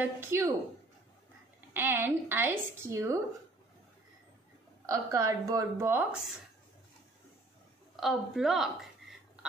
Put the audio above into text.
A cube, an ice cube, a cardboard box, a block.